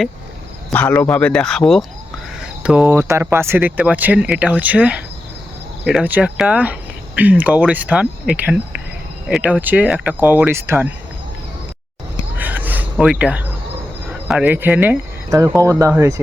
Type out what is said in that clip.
ভালোভাবে দেখাবো। তো তার পাশে দেখতে পাচ্ছেন এটা হচ্ছে একটা কবরস্থান। এটা হচ্ছে একটা কবরস্থান ওইটা। আর এখানে তাকে কবর দেওয়া হয়েছে।